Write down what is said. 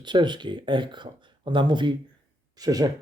Ciężkiej, eko. Ona mówi, przyrzekła.